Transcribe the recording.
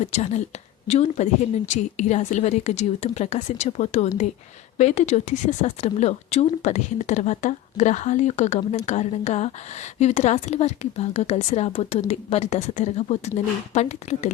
Channel. June 15 నుంచి ఈ రాశుల వారి యొక్క జీవితం ప్రకాశించబోతూ ఉంది. వేద జ్యోతిష్య శాస్త్రంలో జూన్ 15 తర్వాత గ్రహాల యొక్క గమనం కారణంగా వివిధ రాశుల వారికి బాగా కలిసి రాబోతుంది. వారి దశ తిరగబోతుందని పండితులు.